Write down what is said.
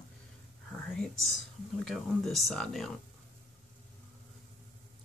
All right, I'm going to go on this side now.